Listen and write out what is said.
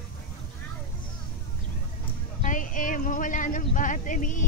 Ay, eh, mawala ng battery.